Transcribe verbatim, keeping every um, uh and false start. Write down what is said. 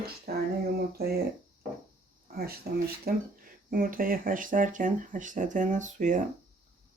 Üç tane yumurtayı haşlamıştım. Yumurtayı haşlarken haşladığınız suya